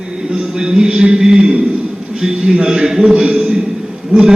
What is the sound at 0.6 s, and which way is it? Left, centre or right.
Speech, right.